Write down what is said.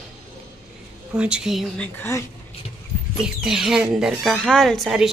पहुंच गई हूँ मैं घर। देखते हैं अंदर का हाल। सारी।